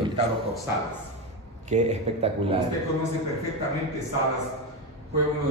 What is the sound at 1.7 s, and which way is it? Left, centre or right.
Speech, centre.